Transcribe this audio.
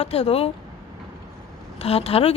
같아도 다 다르게.